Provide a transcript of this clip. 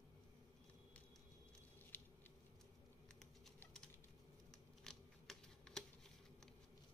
(no speech)